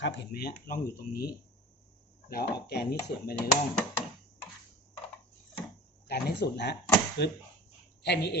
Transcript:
ครับเห็นไหมร่องอยู่ตรงนี้ เราเอาแกนนี้สวมไปในร่อง ดันให้สุดนะปึ๊บ แค่นี้เอง